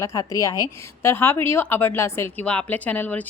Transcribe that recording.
खात्री आहे. तर हा व्हिडिओ आवडला असेल किंवा आपल्या चॅनलवरची.